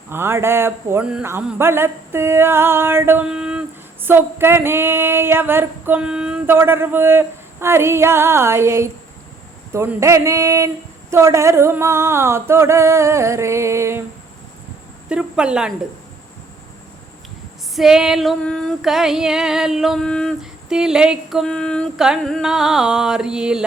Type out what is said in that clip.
ஆட பொன் அம்பலத்து ஆடும் சொக்கனே எவர்க்கும் தொடர்பு அறியாயை தொண்டனேன் தொடருமா தொடரே. திருப்பல்லாண்டு. சேலும் கயலும் திளைக்கும் கண்ணார்.